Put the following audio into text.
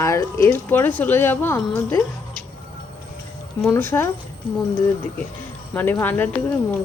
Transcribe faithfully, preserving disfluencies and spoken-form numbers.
আর এরপরে চলে যাব আমাদের মনসা মন্দিরের দিকে, মানে ভান্ডারটিকুড়ি।